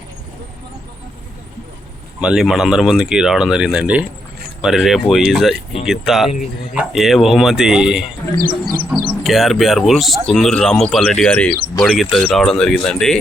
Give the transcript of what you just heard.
మళ్ళీ మనందరి ముందుకి రావడం జరిగిందండి. మరి రేపు ఈ గిత్త ఏ బహుమతి కేఆర్బిఆర్ బుల్స్ కుందూరు రాంభూపాల్ రెడ్డి గారి బోడిగిత్త రావడం జరిగిందండి.